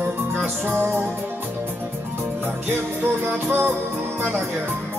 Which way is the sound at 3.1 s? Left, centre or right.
Right.